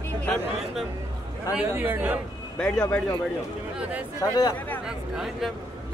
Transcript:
बैठ जाओ बैठ जाओ बैठ जाओ।